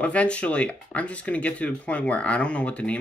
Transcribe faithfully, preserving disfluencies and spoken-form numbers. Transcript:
Eventually, I'm just gonna get to the point where I don't know what the name